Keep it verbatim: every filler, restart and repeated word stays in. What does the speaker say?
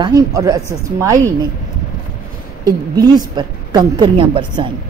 और इस्माइल ने इब्लीस पर कंकरियां बरसाईं।